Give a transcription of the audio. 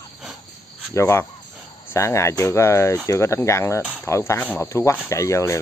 Vô con. Sáng ngày chưa có đánh răng đó, thổi phát một thú quắc chạy vô liền.